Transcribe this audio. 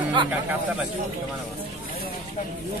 Kaptarlar.